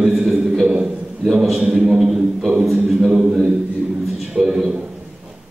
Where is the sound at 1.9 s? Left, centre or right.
Centre.